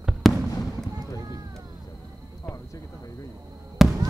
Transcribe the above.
これえぐい、多分打ち上げ。あ、打ち上げ多分えぐいよ。